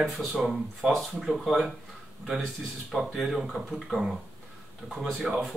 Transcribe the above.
Von so einem Fastfood-Lokal und dann ist dieses Bakterium kaputt gegangen. Da kann man sich